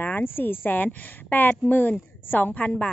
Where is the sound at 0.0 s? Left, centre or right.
Left.